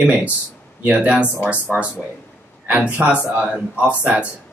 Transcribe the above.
image in a dense or sparse way, and plus an offset.